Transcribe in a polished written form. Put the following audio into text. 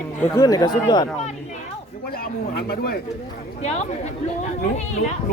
เมื่อคืนนี่ก็สุดยอด นึกว่าจะเอาหมูหันมาด้วย เดี๋ยวรู้ที่แล้ว